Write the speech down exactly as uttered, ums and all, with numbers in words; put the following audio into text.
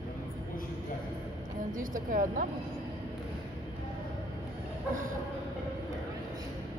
Я надеюсь, такая одна будет.